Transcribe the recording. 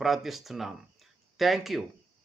ప్రార్థిస్తున్నాను. Thank you.